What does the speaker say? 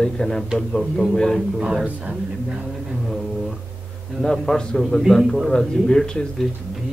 دی که نه، بل به ورته ووایو. او نه، پارټس بس دا ټول راځي، بیټریز دي.